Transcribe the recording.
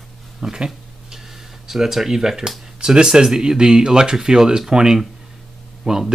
Okay, so that's our E vector. So this says the electric field is pointing, well,